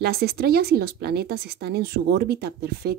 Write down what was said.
Las estrellas y los planetas están en su órbita perfecta.